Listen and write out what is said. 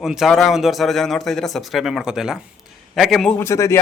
1,000, 1,500 ಜನ ನೋಡ್ತಾ ಇದ್ದೀರಾ, ಸಬ್ಸ್ಕ್ರೈಬೇ ಮಾಡ್ಕೋತಾ ಇಲ್ಲ. ಯಾಕೆ ಮೂಗು ಮುಚ್ಚುತ್ತಾ ಇದೆಯಾ?